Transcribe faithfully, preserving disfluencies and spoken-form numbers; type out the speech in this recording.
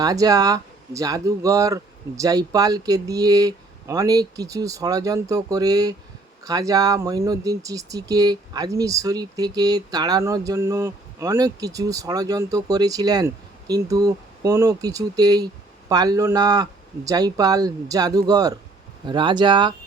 রাজা জাদুঘর জয়পালকে দিয়ে অনেক কিছু ষড়যন্ত্র করে খাজা মঈনুদ্দিন চিশতিকে আজমির শরীফ থেকে তাড়ানোর জন্য অনেক কিছু ষড়যন্ত্র করেছিলেন, কিন্তু কোনো কিছুতেই পারল না জয়পাল জাদুঘর। রাজা।